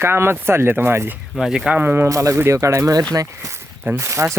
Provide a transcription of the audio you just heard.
कामच चालले तर माझी कामामुळे मला व्हिडिओ काढायला मिळत नाही, पण असं.